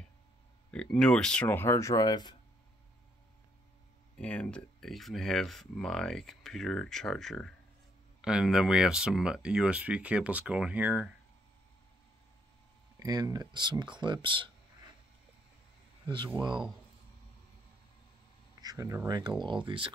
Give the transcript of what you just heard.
New external hard drive. And I even have my computer charger. And then we have some USB cables going here. And some clips as well. Trying to wrangle all these.